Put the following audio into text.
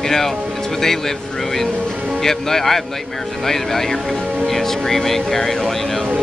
You know, it's what they live through, and I have nightmares at night about. I hear people, you know, screaming and carrying on, you know.